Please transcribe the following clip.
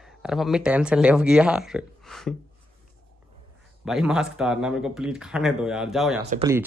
अरे mummy tension ले होगी यार। भाई मास्क उतारना मेरे को प्लीज, खाने दो यार, जाओ यहाँ से प्लीज।